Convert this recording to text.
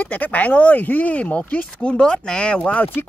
Nè các bạn ơi, một chiếc school bus nè. Wow, chiếc.